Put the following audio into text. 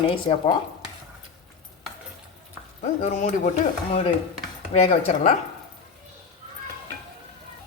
நெய் சேர்ப்போம். ஒரு மூடி போட்டு மூடி வேக வச்சிடலாம்.